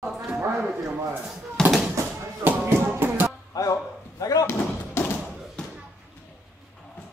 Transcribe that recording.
前向けよ、前。はいよ、投げろ。